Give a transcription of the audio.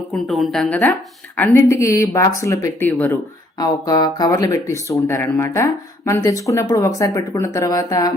కొనుక్కుంటూ ఉంటాం కదా, అన్నింటికి బాక్సుల్లో పెట్టి ఇవ్వరు, ఒక కవర్లో పెట్టి ఇస్తూ ఉంటారనమాట. మనం తెచ్చుకున్నప్పుడు ఒకసారి పెట్టుకున్న తర్వాత.